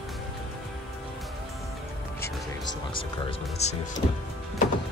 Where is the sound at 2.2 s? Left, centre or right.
Centre.